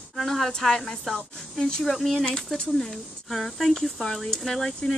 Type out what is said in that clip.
I don't know how to tie it myself. And she wrote me a nice little note. Thank you, Farley, and I like your name.